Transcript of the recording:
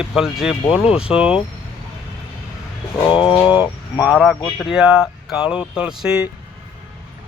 ફલજી બોલું છું. તો મારા ગોત્રિયા કાળુ તળસી.